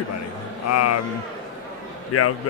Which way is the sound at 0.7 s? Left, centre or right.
Left.